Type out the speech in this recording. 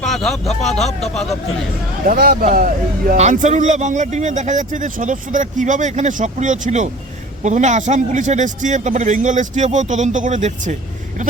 ধপ ধপা ধপ ধপা ধপ চলে যাবে। দাদা, আনসারুল্লাহ বাংলা টিমে দেখা যাচ্ছে যে সদস্যরা কিভাবে এখানে সক্রিয় ছিল। প্রথমে আসাম পুলিশের এসটিএফ, তারপরে বেঙ্গল এসটিএফও তদন্ত করে দেখছে। এটা তো।